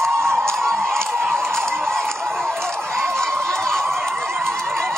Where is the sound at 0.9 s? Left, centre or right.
Centre.